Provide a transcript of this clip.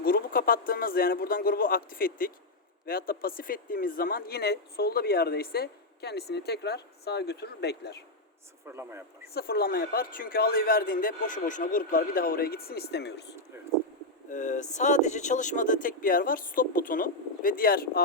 Grubu kapattığımızda, yani buradan grubu aktif ettik veyahut da pasif ettiğimiz zaman yine solda bir yerdeyse kendisini tekrar sağa götürür, bekler. Sıfırlama yapar. Sıfırlama yapar. Çünkü halıyı verdiğinde boşu boşuna gruplar bir daha oraya gitsin istemiyoruz. Evet. Sadece çalışmadığı tek bir yer var. Stop butonu ve diğer.